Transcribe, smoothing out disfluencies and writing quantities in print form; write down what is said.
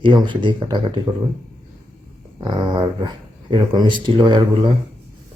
এই অংশ দিয়ে কাটাকাটি করবেন। আর এরকম স্টিল ওয়্যারগুলো।